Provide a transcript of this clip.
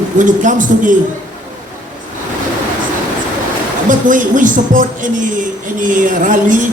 When it comes to the, but we support any rally.